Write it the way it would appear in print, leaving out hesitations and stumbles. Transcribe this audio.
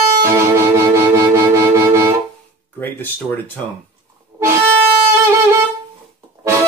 Great distorted tone.